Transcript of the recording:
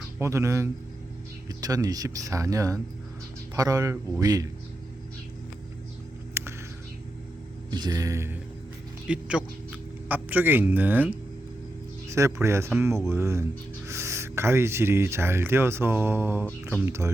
오늘은 2024년 8월 5일 이제 이쪽 앞쪽에 있는 셀프레아 삽목은 가위질이 잘 되어서 좀 덜